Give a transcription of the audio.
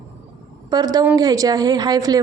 परतवून घ्यायचे आहे हाय फ्लेम.